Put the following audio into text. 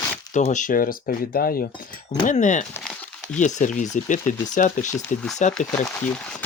того, що я розповідаю. У мене є сервізи 50-х, 60-х років.